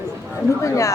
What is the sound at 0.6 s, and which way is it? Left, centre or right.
Speech, left.